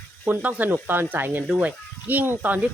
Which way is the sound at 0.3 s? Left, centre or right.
Right.